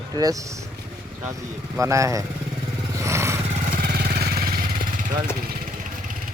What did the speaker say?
Dress बनाया है।